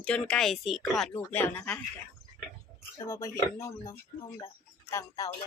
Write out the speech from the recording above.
จนใกล้สิคลอดลูกแล้วนะคะ แต่ว่าบ่เห็นนมเนาะนมแบบตั้งเต้าแล้ว